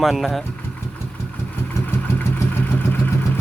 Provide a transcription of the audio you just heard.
มันนะฮะ